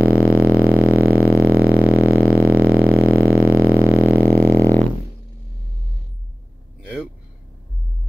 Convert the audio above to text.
No.